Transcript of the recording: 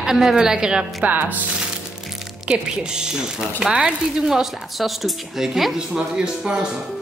En we hebben lekkere paaskipjes. Ja, paas. Maar die doen we als laatste, als toetje. Nee, ik heb het dus vandaag eerste paasdag.